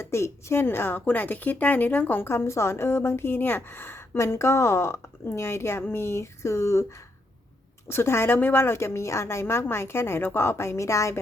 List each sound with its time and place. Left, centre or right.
0.0 s speech: left
7.9 s speech: left